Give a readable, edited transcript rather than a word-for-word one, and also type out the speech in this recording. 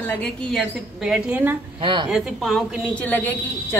लगे कि ऐसे बैठे ना, हाँ। ऐसे पाँव के नीचे लगे कि।